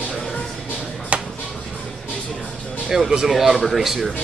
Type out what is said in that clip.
And what goes in a lot of our drinks here.